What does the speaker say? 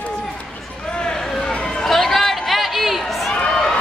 Color guard at ease.